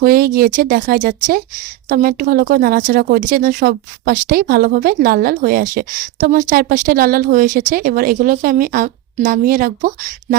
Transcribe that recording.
হয়ে গিয়েছে, দেখাই যাচ্ছে। তো আমি একটু ভালো করে নাড়াচাড়া করে দিচ্ছি যেন সব পাশটাই ভালোভাবে লাল লাল হয়ে আসে। তো আমার চারপাশটাই লাল লাল হয়ে এসেছে। এবার এগুলোকে আমি নামিয়ে রাখবো।